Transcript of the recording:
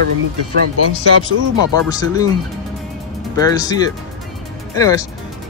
I removed the front bunk stops. Ooh, my barber Saleen. Barely see it. Anyways,